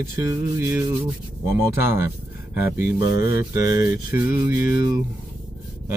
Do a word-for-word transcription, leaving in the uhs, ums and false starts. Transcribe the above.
To you. One more time. Happy birthday to you.